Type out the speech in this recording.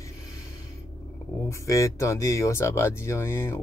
Ou fè tan deyò, sa pa di anyen.